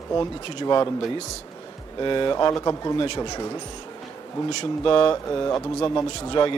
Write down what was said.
12 civarındayız. Ağırlık kamu kurumlarına çalışıyoruz. Bunun dışında adımızdan da anlaşılacağı gibi.